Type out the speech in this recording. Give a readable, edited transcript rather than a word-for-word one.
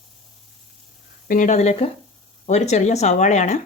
പിന്നീട് അതിലേക്ക് ഒരു ചെറിയ സവാളയാണ്.